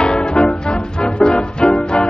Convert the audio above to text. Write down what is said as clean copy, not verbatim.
(no speech)